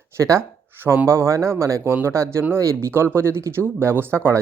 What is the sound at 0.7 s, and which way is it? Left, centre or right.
Speech, right.